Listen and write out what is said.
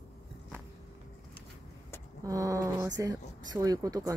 ああ、そういうことか。